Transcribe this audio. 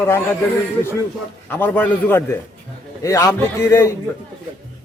রাঙ্গাদের issue আমার বাড়িতে জোগাড় দেয় এই আমলিকির এই।